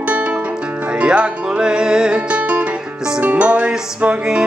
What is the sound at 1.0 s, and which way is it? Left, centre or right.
Music, centre.